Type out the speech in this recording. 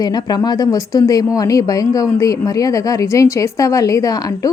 ఏదైనా ప్రమాదం వస్తుందేమో అని భయంగా ఉంది. మర్యాదగా రిజైన్ చేస్తావా లేదా అంటూ.